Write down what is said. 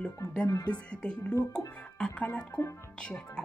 ደም ብዝሒ ከይህልወኩም ኣካላትኩም check።